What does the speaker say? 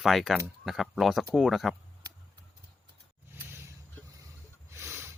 ไฟกันนะครับ รอสักครู่นะครับ